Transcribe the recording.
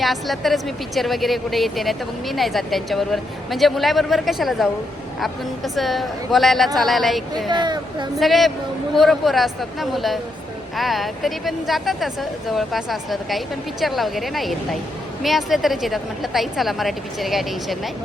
असला तरच मी पिक्चर वगैरे कुठे येते, नाही तर मग मी नाही जात त्यांच्याबरोबर. म्हणजे मुलाबरोबर कशाला जाऊ आपण? कसं बोलायला चालायला एक सगळे पोरं पोरं असतात ना मुलं. हा, तरी पण जातात असं जवळपास असलं तर काही, पण पिक्चरला वगैरे नाही येत ताई. मी असले तरच येतात. म्हटलं ताई चला मराठी पिक्चर, काय टेन्शन नाही.